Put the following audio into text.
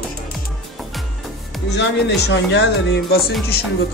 اینجا هم یه نشانگر داریم واسه اینکه شروع به.